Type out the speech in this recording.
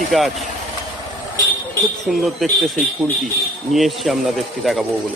গাছ খুব সুন্দর দেখতে, সেই ফুলটি নিয়ে এসেছি আপনাদেরকে দেখাবো বলে।